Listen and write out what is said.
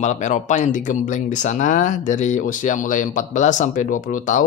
Pembalap Eropa yang digembleng di sana dari usia mulai 14 sampai 20 tahun.